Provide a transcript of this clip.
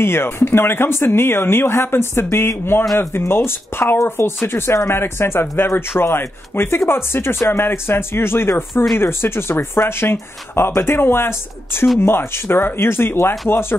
Neo. Now, when it comes to Neo, Neo happens to be one of the most powerful citrus aromatic scents I've ever tried. When you think about citrus aromatic scents, usually they're fruity, they're citrus, they're refreshing, but they don't last too much. They're usually lackluster.